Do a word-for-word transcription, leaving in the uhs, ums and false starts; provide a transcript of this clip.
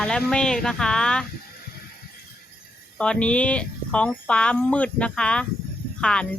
และเมฆนะคะ ตอนนี้ท้องฟ้ามืดนะคะ ผ่าน